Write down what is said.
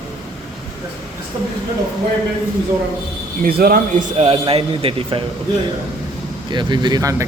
Establishment of YMA in Mizoram. Mizoram is 1935. Yeah. Okay, അപ്പോൾ ഇവർ conduct.